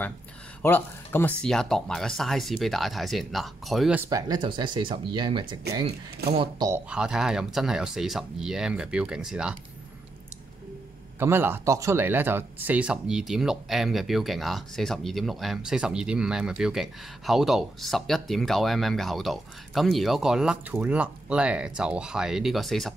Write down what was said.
好啦，咁啊試下度埋個 size 俾大家睇先。嗱，佢個 spec 咧就寫42 mm 嘅直徑，咁我度下睇下有冇真係有42 mm 嘅錶徑先啊。咁咧嗱，度出嚟咧就42.6 mm 嘅錶徑啊，42.6 mm、42.5 mm 嘅錶徑，厚度11.9 mm 嘅厚度。咁而嗰個 lug to lug 咧就係呢個四十。